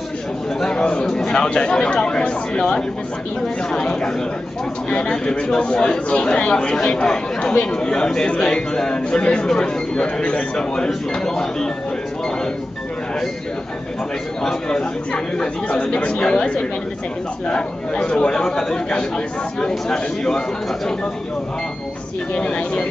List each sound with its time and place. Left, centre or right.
0.6 s a sound: centre
1.0 s speech: centre
9.2 s speech: left
14.4 s speech: centre
15.9 s speech: left
16.2 s speech: left
22.3 s speech: left